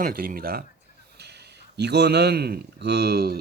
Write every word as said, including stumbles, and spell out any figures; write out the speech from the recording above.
드립니다. 이거는 그.